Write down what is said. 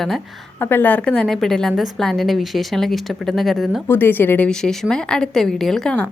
അപ്പോൾ എല്ലാവർക്കും തന്നെ പിഡിലാന്തസ് പ്ലാന്റിന്റെ വിശേഷങ്ങളൊക്കെ ഇഷ്ടപ്പെട്ടെന്ന് കരുതുന്നു. പുതിയ ചെടിയുടെ വിശേഷമായി അടുത്ത വീഡിയോയിൽ കാണാം.